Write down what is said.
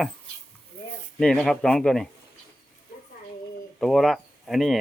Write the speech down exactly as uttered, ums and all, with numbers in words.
นี่นะครับสองตัวนี้ ตัวละ อันนี้